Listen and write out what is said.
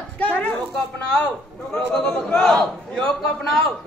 योग को अपनाओ, रोगों को भगाओ, योग को अपनाओ।